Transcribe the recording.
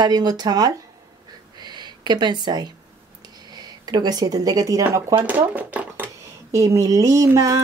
¿Está bien o está mal? ¿Qué pensáis? Creo que sí, tendré que tirar unos cuantos. Y mi lima.